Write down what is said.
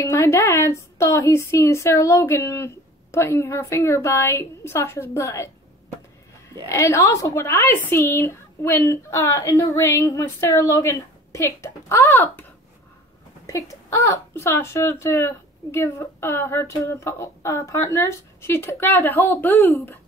My dad thought he seen Sarah Logan putting her finger by Sasha's butt. Yeah. And also what I seen when in the ring when Sarah Logan picked up Sasha to give her to the partners, she grabbed a whole boob.